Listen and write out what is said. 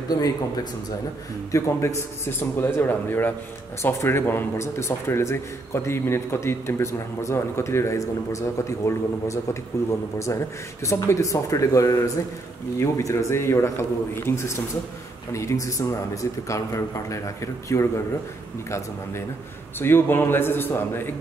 एकदमै कम्प्लेक्स हुन्छ, होइन? त्यो कम्प्लेक्स सिस्टमको लागि चाहिँ एउटा हामीले एउटा सफ्टवेयरै बनाउनुपर्छ। त्यो सफ्टवेयरले चाहिँ कति मिनट कति टेम्परेचरमा राख्नुपर्छ, अनि कतिले राइज गर्नुपर्छ, कति होल्ड गर्नुपर्छ, कति कुल गर्नुपर्छ, होइन? त्यो सबै त्यो सफ्टवेयरले गरेर चाहिँ यो भित्र चाहिँ एउटा खालको हिटिङ सिस्टम छ। अनि हिटिङ सिस्टममा हामीले चाहिँ त्यो कार्बन फाइबर पार्टलाई राखेर क्योर गरेर निकाल्छौँ हामीले, होइन? सो यो बनाउनलाई चाहिँ जस्तो हामीलाई।